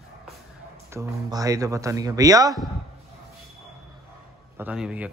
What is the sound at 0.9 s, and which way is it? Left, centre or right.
A man's voice, centre.